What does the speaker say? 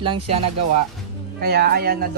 Lang siya nagawa. Kaya ayan na.